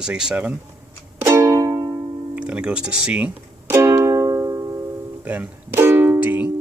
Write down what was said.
Is A7, then it goes to C, then D.